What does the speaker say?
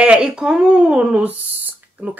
E como no